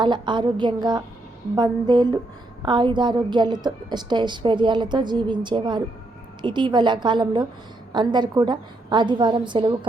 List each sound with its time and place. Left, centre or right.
0.0 s a woman's voice: centre